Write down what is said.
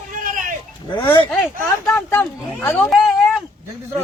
ए, थांब थांब थांब. अगो ए, एम.